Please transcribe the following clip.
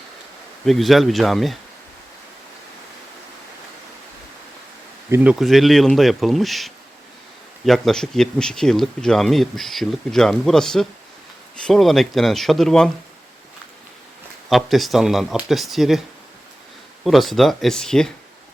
Ve güzel bir cami. 1950 yılında yapılmış. Yaklaşık 72 yıllık bir cami, 73 yıllık bir cami. Burası sonradan eklenen şadırvan. Abdest alınan abdest yeri. Burası da eski.